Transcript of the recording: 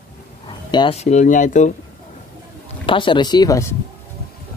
Ya, hasilnya itu pas sih pas.